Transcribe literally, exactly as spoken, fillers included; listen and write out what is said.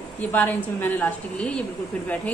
ये बारह इंच में मैंने इलास्टिक ली है, ये बिल्कुल फिट बैठेगी।